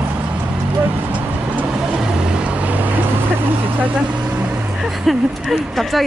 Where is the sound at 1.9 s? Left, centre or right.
Centre.